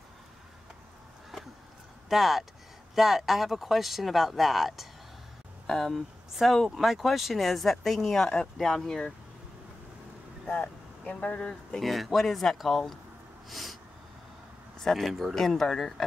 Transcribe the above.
I have a question about that. So my question is, that thingy up down here, that inverter thingy, Yeah. What is that called? Is that the inverter? Inverter.